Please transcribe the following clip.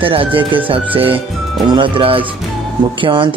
राज्य के सबसे उम्रदराज मुख्यमंत्री।